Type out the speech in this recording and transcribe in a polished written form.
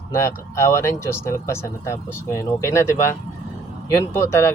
Na awa ng Diyos, nalagpasan, natapos. Ngayon, okay na, di ba? Yun po talaga.